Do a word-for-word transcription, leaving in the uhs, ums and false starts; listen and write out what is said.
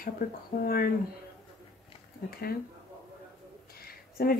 Capricorn. Okay. Some of